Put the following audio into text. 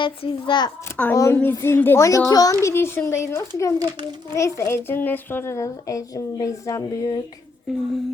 Evet, biz de Annemizin de 12-11 yaşındayız. Nasıl gönderelim? Neyse, Ecrin'le sorarız. Ecrin bizden büyük.